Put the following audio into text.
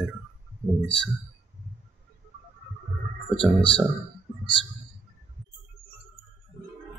이용해서 고정해서 먹습니다.